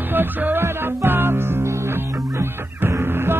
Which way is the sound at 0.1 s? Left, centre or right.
Right.